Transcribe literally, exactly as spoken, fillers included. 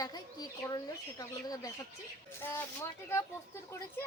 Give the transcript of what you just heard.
দেখাই কি করণীয় সেটা আপনাদেরকে দেখাচ্ছি। মাটিটা প্রস্তুত করেছি।